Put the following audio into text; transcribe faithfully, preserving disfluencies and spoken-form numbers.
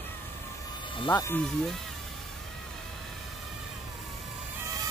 A lot easier.